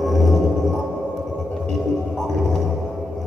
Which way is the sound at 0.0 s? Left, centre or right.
Centre.